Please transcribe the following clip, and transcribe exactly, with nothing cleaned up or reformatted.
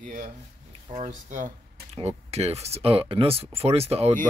Yeah, Forester. Okay. Oh, no, Forester out. Yeah.